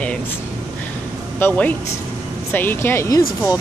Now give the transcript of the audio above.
But wait, say you can't use the full